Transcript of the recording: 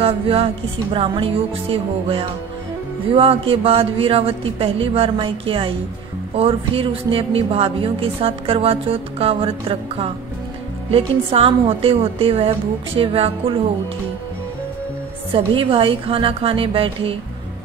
का विवाह किसी ब्राह्मण युवक से हो गया। विवाह के बाद वीरावती पहली बार मायके आई और फिर उसने अपनी भाभियों के साथ करवा चौथ का व्रत रखा। लेकिन शाम होते होते वह भूख से व्याकुल हो उठी। सभी भाई खाना खाने बैठे।